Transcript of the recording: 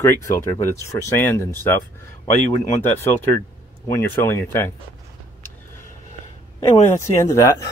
Grate filter, but it's for sand and stuff. Why you wouldn't want that filtered when you're filling your tank? Anyway, that's the end of that.